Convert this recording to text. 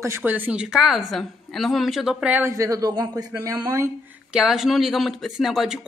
As coisas assim de casa, normalmente eu dou pra elas, às vezes eu dou alguma coisa pra minha mãe, porque elas não ligam muito pra esse negócio de